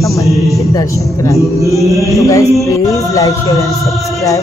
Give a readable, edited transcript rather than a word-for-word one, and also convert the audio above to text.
मंदिर के दर्शन कराती हूँ। तो guys please like share and subscribe.